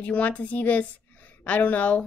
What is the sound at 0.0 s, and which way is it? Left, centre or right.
A woman's voice, left.